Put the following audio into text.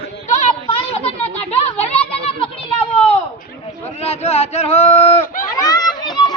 તો આ પાણી વગરના કાઢો, વરરાજાને પકડી લાવો. વરરાજો હાજર હો.